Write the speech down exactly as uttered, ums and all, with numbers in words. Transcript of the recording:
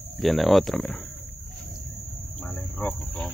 Viene otro, mira. Males rojo, rojo.